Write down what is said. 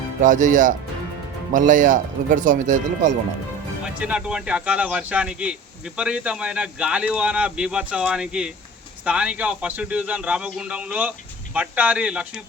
రాజయ్య, మల్లయ్య, వెంకటస్వామి తదితరులు పాల్గొన్నారు. వచ్చినటువంటి అకాల వర్షానికి, విపరీతమైన గాలివాన బీభత్సవానికి స్థానిక ఫస్ట్ డివిజన్ రామగుండంలో బట్టారి లక్ష్మీ.